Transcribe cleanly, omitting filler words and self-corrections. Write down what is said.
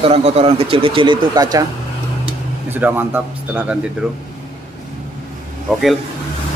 Kotoran-kotoran kecil-kecil itu kaca. Ini sudah mantap setelah ganti drum. Oke.